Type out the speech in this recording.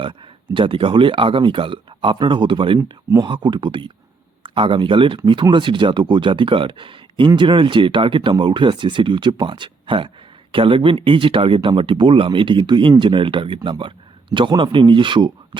জাতিকা হলে আগামীকাল আপনারা হতে পারেন মহাকোটিপতি। আগামীকালের মিথুন রাশির জাতক ও জাতিকার ইন জেনারেল যে টার্গেট নাম্বার উঠে আসছে সেটি হচ্ছে 5। হ্যাঁ, খেয়াল রাখবেন, এই যে টার্গেট নাম্বারটি বললাম এটি কিন্তু in general target number. যখন আপনি নিজস্ব